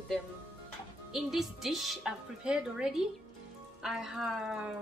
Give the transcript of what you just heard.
Them in this dish I've prepared already. I have.